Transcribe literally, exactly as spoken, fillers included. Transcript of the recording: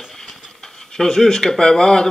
Se on syyskäpäivä.